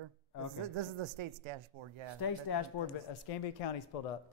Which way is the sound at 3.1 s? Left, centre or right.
Left.